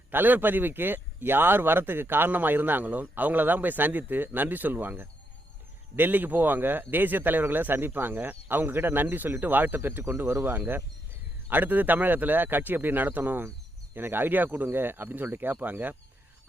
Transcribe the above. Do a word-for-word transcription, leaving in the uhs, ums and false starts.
தலைவர் பதவிக்கு யார் வரத்துக்கு காரணமாக இருந்தாங்களோ அவங்கள தான் போய் சந்தித்து நன்றி சொல்லுவாங்க. டெல்லிக்கு போவாங்க, தேசிய தலைவர்களை சந்திப்பாங்க, அவங்கக்கிட்ட நன்றி சொல்லிட்டு வாழ்த்தை பெற்றுக்கொண்டு வருவாங்க. அடுத்தது தமிழகத்தில் கட்சி எப்படி நடத்தணும், எனக்கு ஐடியா கொடுங்க அப்படின்னு சொல்லிட்டு கேட்பாங்க.